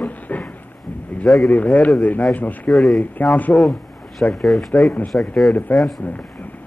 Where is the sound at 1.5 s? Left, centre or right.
Left.